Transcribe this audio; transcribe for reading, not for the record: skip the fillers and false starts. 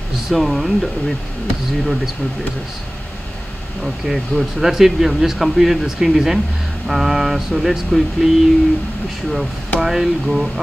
Zoned with 0 decimal places. Okay, good. So that's it. We have just completed the screen design. So let's quickly issue a file, go.